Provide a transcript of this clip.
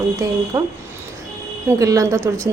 అంతే. ఇంక ఇల్లంతా తుడిచిన.